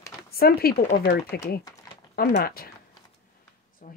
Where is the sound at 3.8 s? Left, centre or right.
Left.